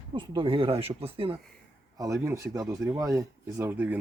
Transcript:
Просто довгоіграюча пластина, але він завжди дозріває і завжди він.